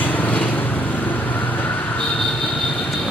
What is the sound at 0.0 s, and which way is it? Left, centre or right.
Vehicle, left.